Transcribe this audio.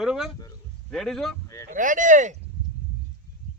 બરોબર, રેડી છો? રેડી.